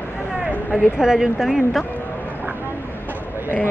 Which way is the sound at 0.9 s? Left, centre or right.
Centre.